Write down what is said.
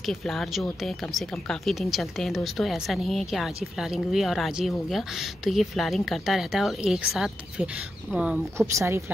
के फ्लावर जो होते हैं कम से कम काफ़ी दिन चलते हैं दोस्तों। ऐसा नहीं है कि आज ही फ्लावरिंग हुई और आज ही हो गया, तो ये फ्लावरिंग करता रहता है और एक साथ खूब सारी।